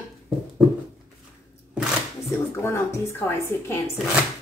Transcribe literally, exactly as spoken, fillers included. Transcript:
Let's see what's going on with these cards here, Cancer.